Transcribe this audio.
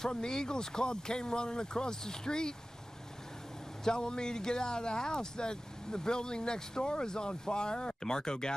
From the Eagles Club came running across the street, telling me to get out of the house, that the building next door is on fire. DeMarco.